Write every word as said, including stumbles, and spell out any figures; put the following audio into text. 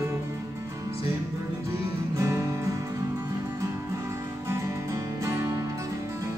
San Bernardino.